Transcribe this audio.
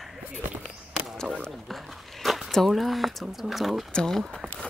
走了，走了，走走走走。